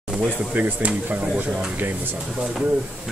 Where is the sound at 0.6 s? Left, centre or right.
Right.